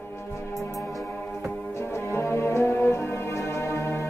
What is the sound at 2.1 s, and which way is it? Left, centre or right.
Music, left.